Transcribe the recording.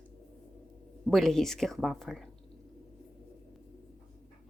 бельгійських вафель.